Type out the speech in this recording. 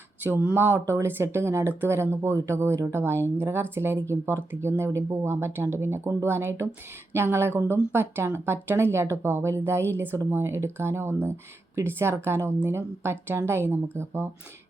ചുമ്മാ ഓട്ടോ വിളിച്ചിട്ട് ഇങ്ങനെ അടുത്ത് വരെ ഒന്ന് പോയിട്ടൊക്കെ വരും കേട്ടോ. ഭയങ്കര കരച്ചിലായിരിക്കും, പുറത്തേക്കൊന്നും എവിടെയും പോകാൻ പറ്റാണ്ട്. പിന്നെ കൊണ്ടുപോകാനായിട്ടും ഞങ്ങളെ കൊണ്ടും പറ്റണില്ല കേട്ടോ. ഇപ്പോൾ വലുതായില്ലേ സുടുമോൻ, എടുക്കാനോ ഒന്ന് പിടിച്ചിറക്കാനോ ഒന്നിനും പറ്റാണ്ടായി നമുക്ക്. അപ്പോൾ.